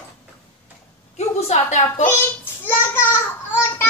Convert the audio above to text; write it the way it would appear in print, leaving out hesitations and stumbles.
क्यों गुस्सा आता है आपको? लगा।